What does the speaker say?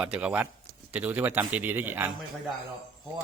เกี่ยวกับวัด จะดูที่ว่าจำเจดีย์ได้กี่อัน ไม่ค่อยได้หรอกเพราะว่า